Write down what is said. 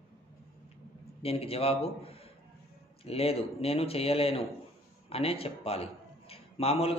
దీనికి జవాబు లేదు, నేను చేయలేను అనే చెప్పాలి. మామూలుగా.